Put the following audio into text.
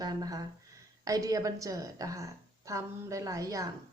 กันนะคะ ไอเดียบรรเจิดนะคะทำหลาย ๆ อย่าง